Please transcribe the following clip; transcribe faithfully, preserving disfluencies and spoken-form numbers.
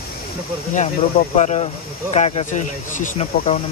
यहाँ हाम्रो बप्पा र काका चाहिँ सिस्नो पकाउनु।